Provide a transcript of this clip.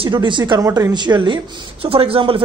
To DC converter initially. So for example, if